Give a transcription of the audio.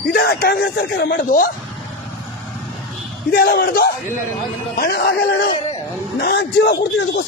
ಇದೆಲ್ಲ ಕಾಂಗ್ರೆಸ್ ಸರ್ಕಾರ ಮಾಡೋದು, ಇದೆಲ್ಲ ಮಾಡೋದು. ಹಣ ಆಗಲ್ಲ ಅಣ್ಣ, ನಾನ್ ಜೀವ ಕೊಡ್ತೀನಿ ಅದಕ್ಕೋಸ್ಕರ.